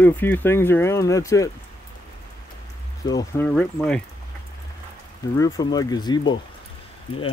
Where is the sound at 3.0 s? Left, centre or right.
Centre.